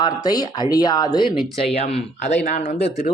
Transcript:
வார்த்தை அழியாது நிச்சயம். அதை நான் வந்து.